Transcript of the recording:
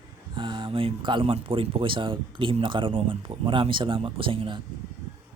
May kaalaman po rin po kayo sa lihim na karunungan po. Maraming salamat po sa inyo lahat.